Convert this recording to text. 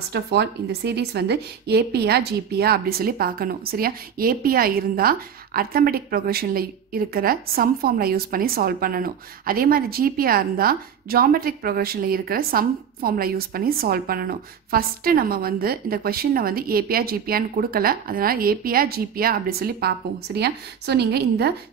First of all இந்த series வந்து ஏபியா ஜிபியா அப்படி சொல்லி பார்க்கணும், சரியா? ஏபியா இருந்தால் அர்த்தமெட்டிக் ப்ரோக்ரஷனில் இருக்கிற some formula use பண்ணி சால்வ் பண்ணணும். அதே மாதிரி ஜிபியா இருந்தால் ஜாமெட்ரிக் ப்ரோக்ரஷனில் இருக்கிற சம் ஃபார்முலா use பண்ணி சால்வ் பண்ணணும். ஃபஸ்ட்டு நம்ம வந்து இந்த கொஷினை வந்து ஏபியா ஜிபியான்னு கொடுக்கல, அதனால் ஏபியா ஜிபியா அப்படி சொல்லி பார்ப்போம், சரியா? ஸோ நீங்கள் இந்த